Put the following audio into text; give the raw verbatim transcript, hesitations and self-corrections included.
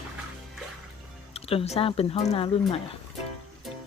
จนสร้างเป็นห้องน้ำรุ่นใหม่